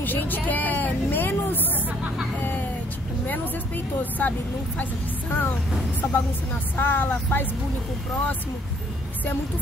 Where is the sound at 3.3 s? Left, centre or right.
Left.